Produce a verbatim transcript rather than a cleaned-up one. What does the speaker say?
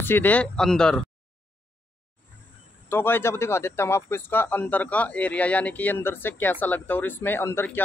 सीधे अंदर। तो गाइस जब दिखा देता हूँ आपको इसका अंदर का एरिया, यानी कि अंदर से कैसा लगता है और इसमें अंदर क्या।